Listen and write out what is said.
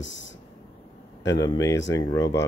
An amazing robot.